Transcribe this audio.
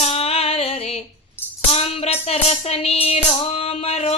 રે. અમૃત રસની રોમ.